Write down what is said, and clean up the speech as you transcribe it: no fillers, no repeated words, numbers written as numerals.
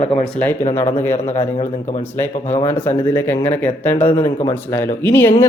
മനസ്സിലായി. പിന്നെ നടന്നു കയറുന്ന കാര്യങ്ങൾ നിങ്ങൾക്ക് മനസ്സിലായി. ഇപ്പോൾ ഭഗവാന്റെ സന്നിധിയിലേക്ക് എങ്ങനെയൊക്കെ എത്തേണ്ടതെന്ന് നിങ്ങൾക്ക് മനസ്സിലായല്ലോ. ഇനി എങ്ങനെ